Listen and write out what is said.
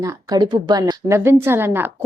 కడుపుబ్బ నవ్వించాలన్నా.